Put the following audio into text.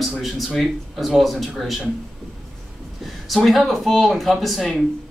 Solution suite, as well as integration. So we have a full encompassing